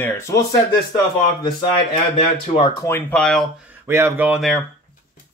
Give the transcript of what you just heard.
There. So we'll set this stuff off to the side, add that to our coin pile we have going there.